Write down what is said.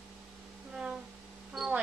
No, I don't like.